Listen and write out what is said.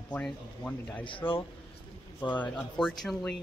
Opponent won the dice roll, but unfortunately